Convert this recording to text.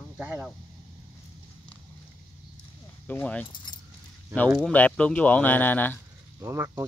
Không trái đâu. Đúng rồi. Nụ cũng đẹp luôn chứ bộ, nè nè nè. Mỏ mắt.